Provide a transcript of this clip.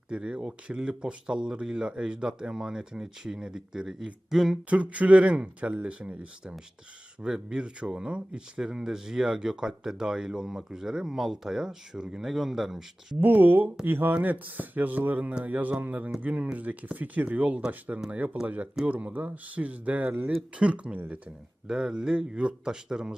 O kirli postallarıyla ecdat emanetini çiğnedikleri ilk gün Türkçülerin kellesini istemiştir. Ve birçoğunu içlerinde Ziya Gökalp de dahil olmak üzere Malta'ya sürgüne göndermiştir. Bu ihanet yazılarını yazanların günümüzdeki fikir yoldaşlarına yapılacak yorumu da siz değerli Türk milletinin, değerli yurttaşlarımızın